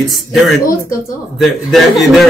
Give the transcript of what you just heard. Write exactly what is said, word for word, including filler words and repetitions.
It's they're Haute couture. They're, they're, they're.